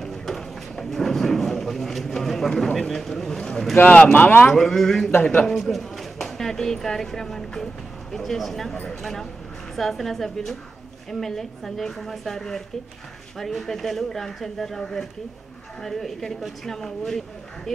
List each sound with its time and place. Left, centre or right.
0.0 s a sound: centre
3.8 s speech: left
4.6 s a woman's voice: centre